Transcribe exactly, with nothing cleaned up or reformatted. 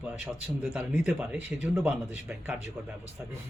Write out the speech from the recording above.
স্বচ্ছন্দে তারা নিতে পারে, সেজন্য বাংলাদেশ ব্যাংক কার্যকর ব্যবস্থা গ্রহণ।